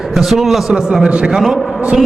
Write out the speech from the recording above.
রাসূলুল্লাহ সাল্লাল্লাহু আলাইহি ওয়াসাল্লামের শেখানো।